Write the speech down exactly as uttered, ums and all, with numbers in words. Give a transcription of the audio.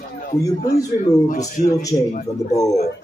Will you please remove the steel chain from the bowl?